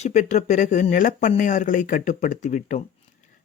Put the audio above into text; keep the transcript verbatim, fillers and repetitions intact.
பெற்ற பிறகு நிலப்பண்ணையார்களை கட்டுப்படுத்திவிட்டோம்.